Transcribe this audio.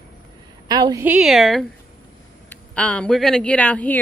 Out here, we're going to get out here.